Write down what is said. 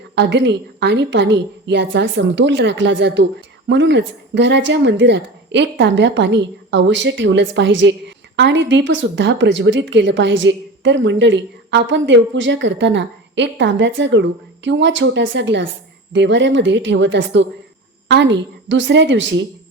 अग्नी आणि पाणी याचा समतोल राखला जातो. म्हणूनच घराच्या मंदिरात एक तांब्या पाणी अवश्य ठेवलंच पाहिजे आणि दीपसुद्धा प्रज्वलित केलं पाहिजे. तर मंडळी, आपण देवपूजा करताना एक तांब्याचा गडू किंवा छोटासा ग्लास देवाऱ्यामध्ये ठेवत असतो आणि दुसऱ्या दिवशी.